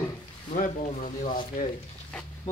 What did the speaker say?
Não é bom, mano, ir lá, velho.